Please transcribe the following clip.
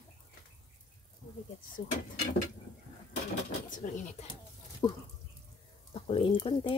Oh my God, so hot. Sobrang init. Pakuluin konti.